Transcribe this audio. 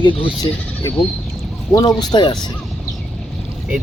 ঘুরছে এবং কোন অবস্থায় আছে। এই।